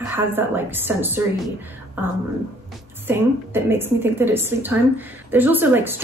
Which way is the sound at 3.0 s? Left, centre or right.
Centre.